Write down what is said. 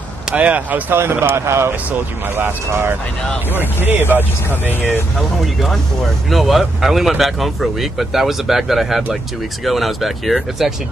I was telling them about how I sold you my last car. I know. You weren't kidding about just coming in. How long were you gone for? You know what? I only went back home for a week, but that was the bag that I had like 2 weeks ago when I was back here. It's actually